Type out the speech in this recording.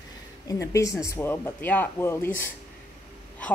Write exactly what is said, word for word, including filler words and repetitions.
In the business world, but the art world is.